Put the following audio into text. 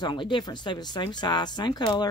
The only difference, they were the same size, same color.